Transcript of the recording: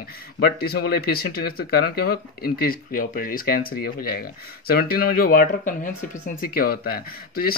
But इसमें बोला efficient के कारण क्या होगा, इंक्रीज किया, इसका आंसर ये हो जाएगा। 17 नंबर जो water conveyance efficiency क्या होता है, तो जैसे।